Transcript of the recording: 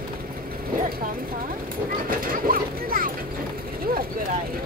Here it comes, huh? I got good eyes. You do have good eyes.